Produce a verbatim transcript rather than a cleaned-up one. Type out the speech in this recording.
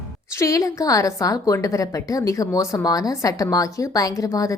ஸ்ரீலங்கா அரசால் கொண்டுவரப்பட்ட மிக மோசமான சட்டமாகிய பயங்கரவாத.